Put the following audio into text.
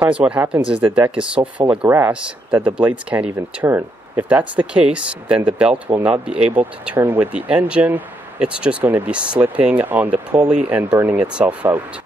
Sometimes what happens is the deck is so full of grass that the blades can't even turn. If that's the case, then the belt will not be able to turn with the engine. It's just going to be slipping on the pulley and burning itself out.